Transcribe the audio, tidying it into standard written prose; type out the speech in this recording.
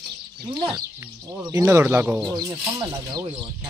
इन्ना? इन्ना थोड़ी लागो। वो इन्ना कम में लगा वो।